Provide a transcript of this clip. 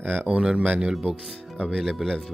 owner manual books available as well.